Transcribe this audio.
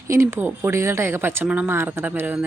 ഇനി പൊടികളുടെയൊക്കെ പച്ചമണം മാറുന്നിടം വരെ ഒന്ന്.